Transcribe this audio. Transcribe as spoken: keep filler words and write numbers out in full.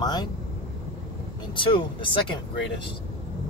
Mind. And two, the second greatest,